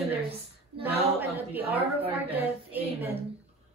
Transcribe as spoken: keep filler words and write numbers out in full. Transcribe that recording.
Sinners, now and at the hour of our death. Amen.